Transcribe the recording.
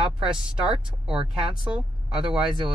Now press start or cancel, otherwise it will